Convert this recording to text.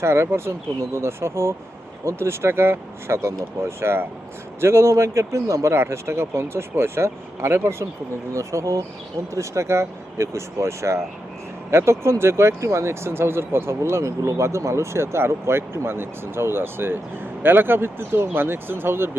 2.5% প্রণোদনা সহ 29 টাকা 57 পয়সা। যে কোনো ব্যাংকের পিন নাম্বারে 28 টাকা 50 পয়সা, 2.5% প্রণোদনা সহ 29 টাকা 21 পয়সা। এতক্ষণ যে কয়েকটি মানি এক্সচেঞ্জ হাউসের কথা বললাম, এগুলো বাদে মালয়েশিয়াতে আরও কয়েকটি money exchange house আছে। এলাকা ভিত্তিতে মানি এক্সচেঞ্জ হাউসের।